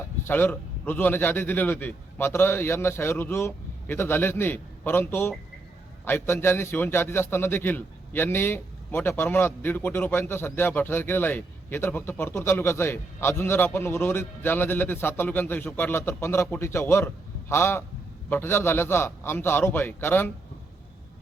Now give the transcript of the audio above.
शाळेवर रुजू होण्याचे आदेश दिलेले होते. मात्र यांना शाळेवर रुजू हे तर झालेच नाही, परंतु आयुक्तांच्या आणि शिवनच्या आदेश असताना देखील यांनी मोठ्या प्रमाणात 1.5 कोटी रुपयांचा सध्या भ्रष्टाचार केलेला आहे. हे तर फक्त परतूर तालुक्याचा आहे. अजून जर आपण उर्वरित जालना जिल्ह्यातील 7 तालुक्यांचा हिशोब काढला तर 15 कोटीच्या वर हा भ्रष्टाचार झाल्याचा आमचा आरोप आहे. कारण